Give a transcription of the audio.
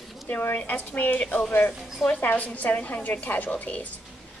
There were an estimated over 4,700 casualties.